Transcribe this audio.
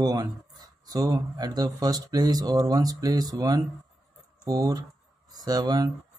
On. So at the first place or ones place, 1 4 7.